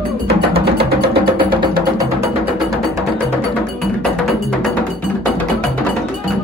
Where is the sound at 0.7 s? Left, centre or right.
Right.